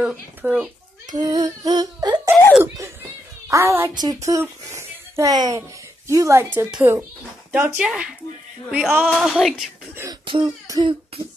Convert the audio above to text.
Poop, poop, poop, poop. I like to poop. Hey, you like to poop, don't ya? We all like to poop, poop, poop.